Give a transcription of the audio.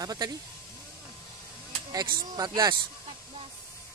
Apa tadi? X14. 14.